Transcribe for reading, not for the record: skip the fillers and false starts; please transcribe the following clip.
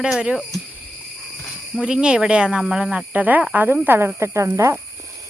ഇവിടെ ഒരു മുരിങ്ങ ഇവിടെയാണ് നമ്മൾ നട്ടത്, അതും തളിർത്തിട്ടുണ്ട്.